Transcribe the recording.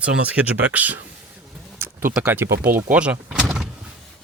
Це у нас хетчбек. Тут така, типу, полукожа.